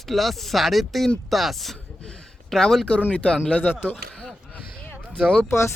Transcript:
ला 3.5 तास ट्रॅव्हल करून इथं आणला जातो. जवळपास.